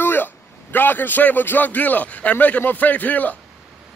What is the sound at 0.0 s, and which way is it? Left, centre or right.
A man's voice, left.